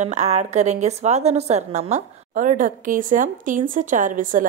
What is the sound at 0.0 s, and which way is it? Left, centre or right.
A woman's voice, right.